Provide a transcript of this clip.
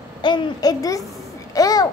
And it.